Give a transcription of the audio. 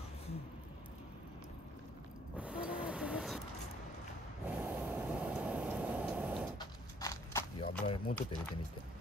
いや、油もうちょっと入れてみて。